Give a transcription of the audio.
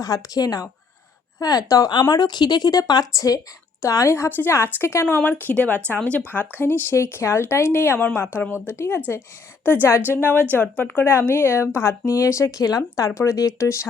ভাত খেয়ে নাও। হ্যাঁ, তো আমারও খিদে খিদে পাচ্ছে। তো আমি ভাবছি যে আজকে কেন আমার খিদে পাচ্ছে, আমি যে ভাত খাইনি সেই খেয়ালটাই নেই আমার মাথার মধ্যে, ঠিক আছে? তো যার জন্য আবার ঝটপট করে আমি ভাত নিয়ে এসে খেলাম। তারপরে দিয়ে একটু।